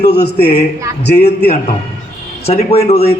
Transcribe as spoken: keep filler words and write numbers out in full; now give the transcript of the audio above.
రోజు వస్తే జయంతి అంటాం, చనిపోయిన రోజు అయితే.